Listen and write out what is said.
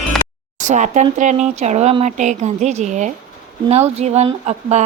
સ્વાતંત્ર્યની ચળવળ માટે ગાંધીજીએ નવજીવન અખબાર.